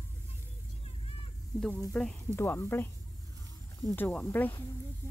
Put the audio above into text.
Đùm ble, đuộm ble, đuộm ble.